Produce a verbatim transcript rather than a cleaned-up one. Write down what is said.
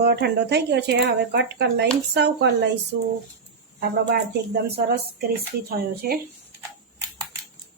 ઠંડો થઈ ગયો છે. હવે કટ કરી લઈને સર્વ કરી લઈશું. આપણો બહારથી એકદમ સરસ ક્રિસ્પી થયો છે.